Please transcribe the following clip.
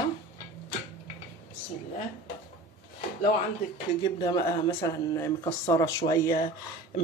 بسم الله. لو عندك جبنه بقى مثلا مكسرة شوية.